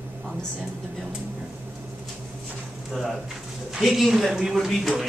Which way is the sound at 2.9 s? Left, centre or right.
Centre.